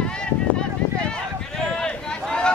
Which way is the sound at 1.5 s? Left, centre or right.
Centre.